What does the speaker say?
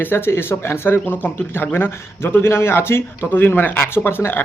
এসে আছে, এসব অ্যান্সারের কোনো কমতি থাকবে না। যতদিন আমি আছি ততদিন মানে 100%